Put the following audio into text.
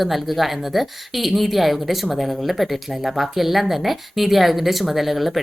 നൽകുക എന്നത് ഈ നീതി ആയോഗിന്റെ ചുമതലകളിൽ പെട്ടിട്ടുള്ളതല്ല. ബാക്കിയെല്ലാം തന്നെ നീതി ആയോഗിന്റെ ചുമതലകളിൽ.